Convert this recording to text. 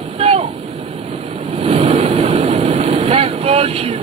Go! Kẹ́ kó ṣì.